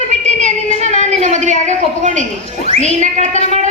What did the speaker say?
ಬಿಟ್ಟಿನಿ ನಿನ್ನ, ನಾನು ನಿನ್ನ ಮದ್ವೆ ಆಗಕ್ಕೆ ಒಪ್ಕೊಂಡಿನಿ. ನೀನ ಕಳ್ತನ.